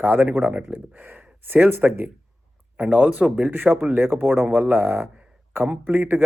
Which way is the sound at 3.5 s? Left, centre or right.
Right.